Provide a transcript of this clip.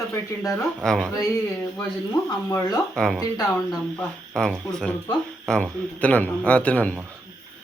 పెట్టిండారు. ఆమా. రొయ్యి భోజనము అమ్మోళ్ళు. ఆమా. తింటా ఉండంప. ఆమా, సరే. ఉడుకు. ఆమా, తినమ్మా, తినమ్మా.